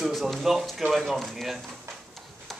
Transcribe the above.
There was a lot going on here.